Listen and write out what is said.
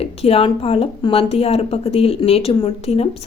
கிரான் பாலம் மந்தியாறு பகுதியில் நேற்று முன்தினம்.